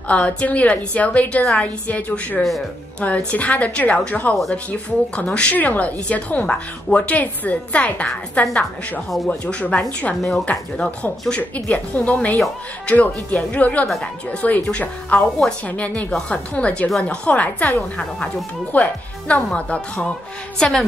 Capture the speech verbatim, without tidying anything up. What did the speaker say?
呃，经历了一些微针啊，一些就是呃其他的治疗之后，我的皮肤可能适应了一些痛吧。我这次再打三档的时候，我就是完全没有感觉到痛，就是一点痛都没有，只有一点热热的感觉。所以就是熬过前面那个很痛的阶段，你后来再用它的话就不会那么的疼。下面。